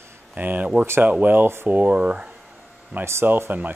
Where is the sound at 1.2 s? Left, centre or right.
Right.